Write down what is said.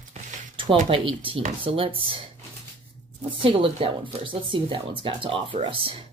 12 by 18. So let's take a look at that one first. Let's see what that one's got to offer us.